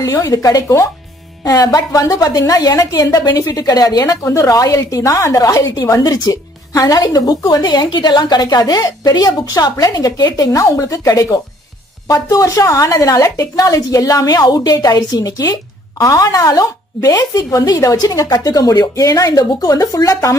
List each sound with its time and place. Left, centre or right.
0.1 s a woman's voice: left
7.0 s a woman's voice: left